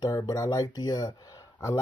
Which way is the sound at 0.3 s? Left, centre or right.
Left.